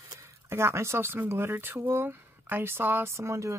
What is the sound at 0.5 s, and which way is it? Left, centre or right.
Speech, right.